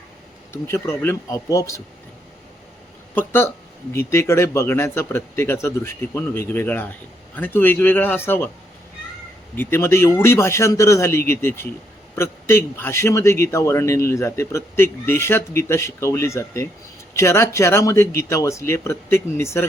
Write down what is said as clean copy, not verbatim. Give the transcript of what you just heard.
तुमचे प्रॉब्लेम आपोआप सुटतील. फक्त गीतेकडे बघण्याचा प्रत्येकाचा दृष्टिकोन वेगवेगळा आहे आणि तो वेगवेगळा असावा. गीतेमध्ये एवढी भाषांतरं झाली गीतेची, प्रत्येक भाषेमध्ये गीता वर्णनली जाते, प्रत्येक देशात गीता शिकवली जाते, चराचरामध्ये गीता वसली आहे, प्रत्येक निसर्ग.